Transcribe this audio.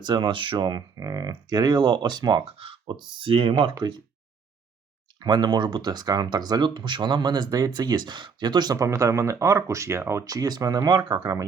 Це у нас що? Кирило Осьмак. От з цією маркою в мене може бути, скажімо так, зальот, тому що вона в мене, здається, є. Я точно пам'ятаю, в мене аркуш є, а от чи є в мене марка окрема,